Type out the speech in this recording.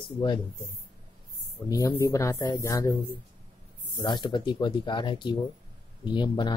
वैध होते हैं। वो नियम भी बनाता है, जहाँ देखोगे राष्ट्रपति को अधिकार है कि वो नियम बना।